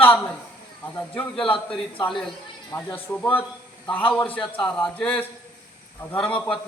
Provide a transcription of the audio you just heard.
नाही, माझा जीव गेला तरी चालेल. माझ्यासोबत 10 वर्षाचा राजेश, धर्मपत्नी.